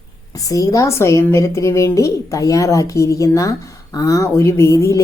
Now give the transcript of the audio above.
സീതാ സ്വയംവരത്തിന് വേണ്ടി തയ്യാറാക്കിയിരിക്കുന്ന ആ ഒരു വേദിയിലേക്ക്.